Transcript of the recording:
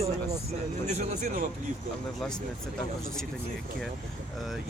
Зараз Не желатинова плівка. Але власне це також засідання, яке